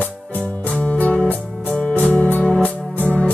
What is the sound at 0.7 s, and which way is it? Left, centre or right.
Music, left.